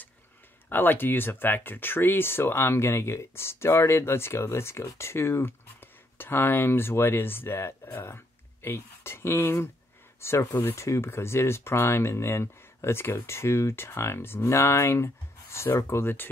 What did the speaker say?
I like to use a factor tree, so I'm going to get started. Let's go 2 times, what is that? 18. Circle the 2 because it is prime, and then let's go 2 times 9. Circle the 2.